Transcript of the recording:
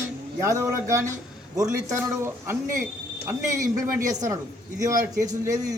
యాదవులకు కానీ గొర్రెలు ఇస్తున్నాడు, అన్నీ ఇంప్లిమెంట్ చేస్తున్నాడు. ఇది వారికి చేసింది లేదు.